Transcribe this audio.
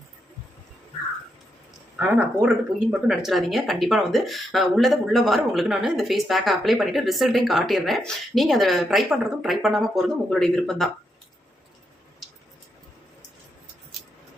ஆனால் நான் போடுறது பொய்ன்னு மட்டும் நினச்சிடாதீங்க. கண்டிப்பாக நான் வந்து உள்ளதை உள்ளவாறு உங்களுக்கு நான் இந்த ஃபேஸ் பேக்கை அப்ளை பண்ணிவிட்டு ரிசல்ட்டையும் காட்டிடுறேன். நீங்கள் அதை ட்ரை பண்ணுறதும் ட்ரை பண்ணாமல் போகிறதும் உங்களுடைய விருப்பம் தான்.